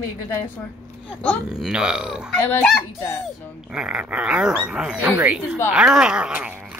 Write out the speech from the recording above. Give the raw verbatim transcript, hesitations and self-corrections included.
Be a good dinosaur. No. I let you eat that. No, I'm hungry. Eat this box.